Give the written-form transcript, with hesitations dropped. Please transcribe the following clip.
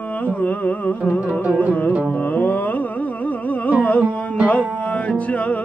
(no speech)